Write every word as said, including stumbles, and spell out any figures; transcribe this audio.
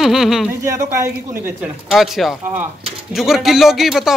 नहीं जाए तो काहे की को नहीं बेचना। अच्छा। हाँ। जुकर किलो की बताओ।